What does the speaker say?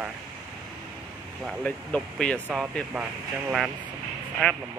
ផ្លាកលេខដប់2អក្សរទៀតបាទអញ្ចឹងឡានស្អាតល្ម។